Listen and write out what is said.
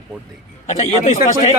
Report देगी। अच्छा, ये तो स्पष्ट है।